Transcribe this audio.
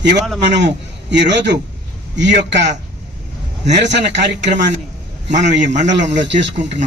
ఇవాళ మనము ఈరోజు ఈ యొక్క నిరసన కార్యక్రమాన్ని మనం ఈ మండలంలో చేసుకుంటున్నాం.